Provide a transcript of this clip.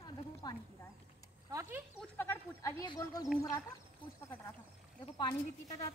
और देखो वो पानी पी रहा है। रॉकी पूंछ पकड़, पूंछ। अभी ये गोल गोल घूम रहा था, पूंछ पकड़ रहा था। देखो पानी भी पीता जाता।